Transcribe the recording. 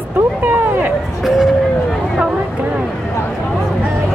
Stupid. Oh my God.